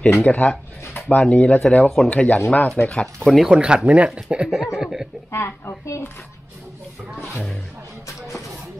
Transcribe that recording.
เห็นกระทะ บ้านนี้แล้วแสดงว่าคนขยันมากเลยขัด คนนี้คนขัดไหมเนี่ย ค่ะ โอเค